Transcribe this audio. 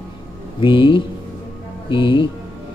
V E.